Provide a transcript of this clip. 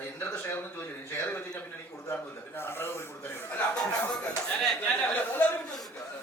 എന്റെ അടുത്ത് ഷെയർ ഒന്നും ചോദിച്ചില്ല. ഷെയർ ചോദിച്ചു കഴിഞ്ഞാൽ പിന്നെ എനിക്ക് കൊടുക്കാനൊന്നുമില്ല. പിന്നെ അണ്ടർവെയർ പോയി കൊടുക്കാനേ ഉള്ളൂ. അല്ല, അതൊക്കെ അല്ല. അല്ല, ഒരു മിനിറ്റ്, ഒരു മിനിറ്റ്.